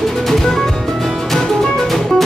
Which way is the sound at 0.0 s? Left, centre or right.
Centre.